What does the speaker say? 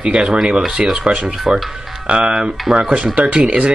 If you guys weren't able to see those questions before. We're on question 13. Is it